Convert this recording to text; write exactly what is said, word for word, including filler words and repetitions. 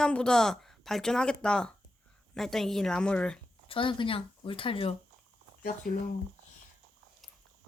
보다 발전하겠다. 나 일단 이 나무를. 저는 그냥 울타리로 쫙 둘러.